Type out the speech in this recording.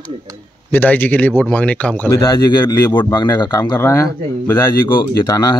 विधायक जी के लिए वोट मांगने का काम कर रहे हैं। विधायक जी के लिए वोट मांगने का काम कर रहे हैं। विधायक जी को जिताना है।